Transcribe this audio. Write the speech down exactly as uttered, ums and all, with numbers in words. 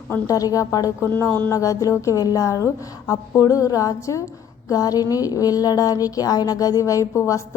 ఒంటరిగా పడుకున్న ఉన్న గదిలోకి వెళ్ళాడు. అప్పుడు రాజు గారిని వెళ్ళడానికి ఆయన గది వైపు వస్తూ.